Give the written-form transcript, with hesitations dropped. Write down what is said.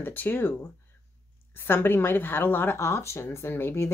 The two, somebody might have had a lot of options and maybe